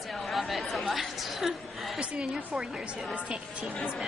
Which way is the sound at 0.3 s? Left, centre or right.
Centre.